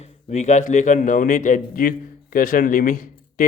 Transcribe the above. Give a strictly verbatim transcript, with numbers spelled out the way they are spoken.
વિકાસ લેખન, Navneet education limited.